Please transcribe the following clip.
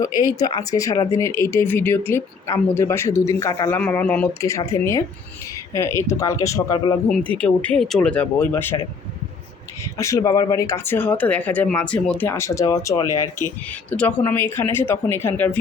তো এই তো আজকে সারাদিনের এইটাই ভিডিও ক্লিপ। আম্মুদের বাসায় দুদিন কাটালাম আমার ননদকে সাথে নিয়ে। এই তো কালকে সকালবেলা ঘুম থেকে উঠে চলে যাব ওই বাসায়। আসলে বাবার বাড়ি কাছে হওয়াতে দেখা যায় মাঝে মধ্যে আসা যাওয়া চলে আর কি। তো যখন আমি এখানে আসি তখন এখানকার।